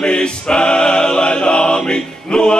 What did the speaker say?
Spēlēdami. No.